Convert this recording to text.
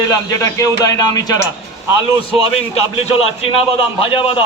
দিলাম, যেটা কেউ দেয় না আমি ছাড়া। আলু, সোয়াবিন, কাবলি ছোলা, চীনা বাদাম, ভাজা বাদাম।